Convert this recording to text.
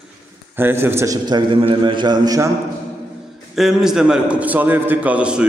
Həyət ev çəkib təqdim eləməyə gəlmişəm. Evimiz deməli kupçalı evdir, qazı suyu.